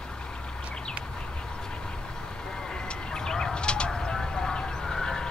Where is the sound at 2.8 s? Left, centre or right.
Left.